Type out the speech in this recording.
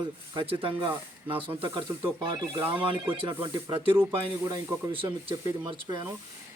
ఖచ్చితంగా నా సొంత ఖర్చులతో పాటు గ్రామానికి వచ్చినటువంటి ప్రతి రూపాయిని కూడా, ఇంకొక విషయం మీకు చెప్పేది మర్చిపోయాను.